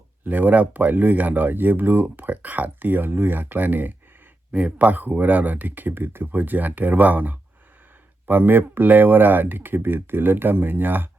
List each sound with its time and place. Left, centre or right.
0.3 s speech: right